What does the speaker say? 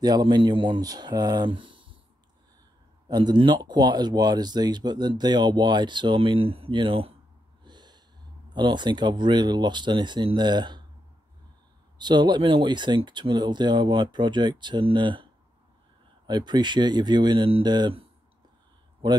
the aluminium ones. And they're not quite as wide as these, but they are wide. So, I mean, you know, I don't think I've really lost anything there. So let me know what you think to my little DIY project, and I appreciate you viewing, and whatever.